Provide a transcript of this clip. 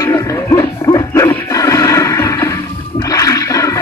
(no speech)